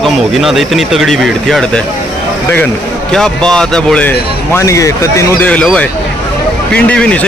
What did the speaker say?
कम होगी ना तो इतनी तगड़ी भीड़ थी अड़ते। बैगन क्या बात है बोले मान गए कति नु देख लो भाई, पिंडी भी नहीं।